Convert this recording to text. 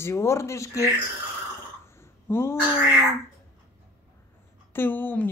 Зернышки. О, ты умница.